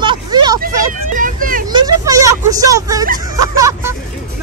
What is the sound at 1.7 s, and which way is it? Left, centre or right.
Speech, centre.